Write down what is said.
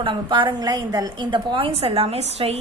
நம்ம பாருங்களேன், இந்த பாயிண்ட்ஸ் எல்லாமே.